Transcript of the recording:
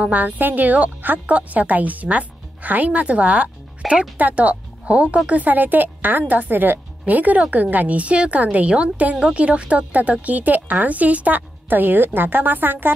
マン川柳を8個紹介します。はい、まずは、太ったと報告されて安堵する。目黒くんが2週間で 4.5 キロ太ったと聞いて安心したという仲間さんか。